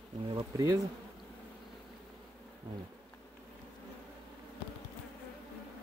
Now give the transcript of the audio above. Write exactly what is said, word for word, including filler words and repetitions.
Com ela presa. Aí.